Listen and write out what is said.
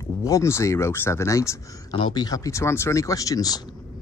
1078, and I'll be happy to answer any questions.